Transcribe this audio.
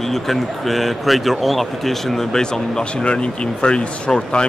You can create your own application based on machine learning in very short time.